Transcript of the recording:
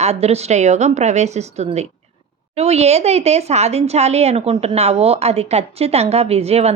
అదృష్టయోగం ప్రవేశిస్తుంది. నువ్వు ఏదైతే సాధించాలి అనుకుంటున్నావో అది ఖచ్చితంగా విజయవంతం.